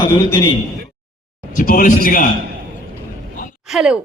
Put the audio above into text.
అభివృద్ధిని చెప్పవలసిందిగా. హలో.